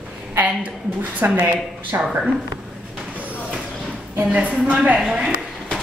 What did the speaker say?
And someday, shower curtain. And this is my bedroom.